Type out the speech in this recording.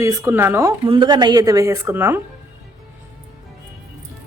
తీసుకున్నాను. ముందుగా నెయ్యి అయితే వేసేసుకుందాం.